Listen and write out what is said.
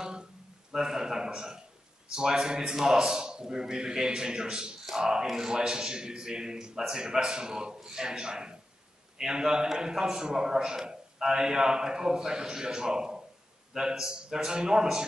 Less than 10%. So I think it's not us who will be the game changers in the relationship between, let's say, the Western world and China. And when it comes to Russia, I told the secretary as well that there's an enormous